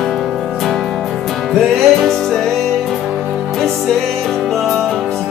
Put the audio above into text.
They say love's.